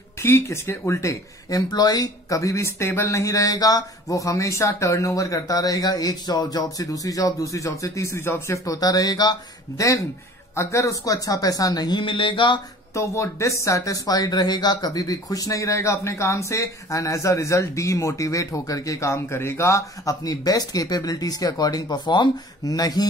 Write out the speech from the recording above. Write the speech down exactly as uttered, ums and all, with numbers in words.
ठीक इसके उल्टे, एम्प्लॉय कभी भी स्टेबल नहीं रहेगा, वो हमेशा टर्नओवर करता रहेगा, एक जॉब जॉब से दूसरी जॉब, दूसरी जॉब से तीसरी जॉब शिफ्ट होता रहेगा। Then अगर उसको अच्छा पैसा नहीं मिलेगा तो वो डिससेटिस्फाइड रहेगा, कभी भी खुश नहीं रहेगा अपने काम से, and as a result demotivate होकर के काम करेगा, अपनी बेस्ट कैपेबिलिटीज के अकॉर्डिंग परफॉर्म नहीं।